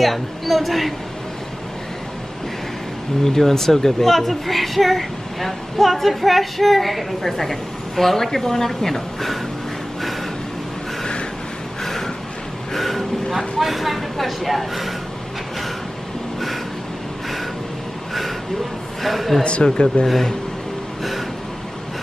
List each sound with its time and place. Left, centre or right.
0.0 s speech: centre
3.3 s a woman's voice: centre
11.8 s a sound: centre
12.7 s speech: centre
19.0 s speech: centre
19.4 s speech: left